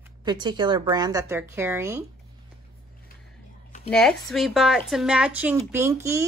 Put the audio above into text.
particular brand that they're carrying. Next, we bought some matching binkies.